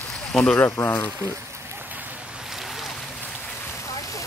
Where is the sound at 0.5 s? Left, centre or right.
Left.